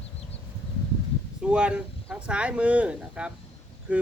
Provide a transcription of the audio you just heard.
ส่วนทางซ้ายมือนะครับ